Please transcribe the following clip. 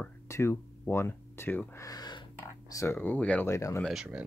2, 1, 2. So we got to lay down the measurement.